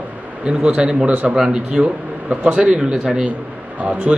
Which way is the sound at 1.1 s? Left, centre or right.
Right.